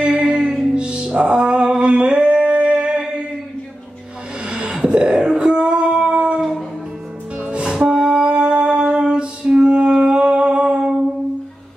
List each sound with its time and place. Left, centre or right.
0.0 s music: right
4.5 s a sound: right
5.5 s music: right
9.8 s humming: centre